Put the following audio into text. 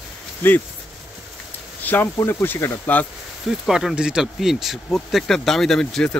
Sleeves সম্পূর্ণ কুশি কাটা plus Swiss cotton digital print. প্রত্যেকটা দামি দামি ড্রেসের।